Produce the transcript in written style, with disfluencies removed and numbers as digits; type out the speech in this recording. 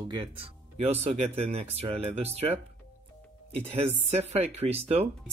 You also get an extra leather strap. It has sapphire crystal.